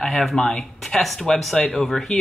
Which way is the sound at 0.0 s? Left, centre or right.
Centre.